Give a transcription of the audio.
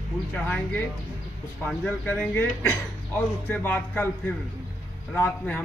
फूल चढ़ाएंगे, पुष्पांजलि करेंगे और उसके बाद कल फिर रात में हम।